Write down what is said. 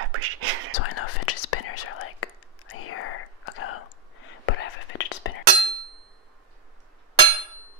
I appreciate it. So I know fidget spinners are like a year ago, but I have a fidget spinner.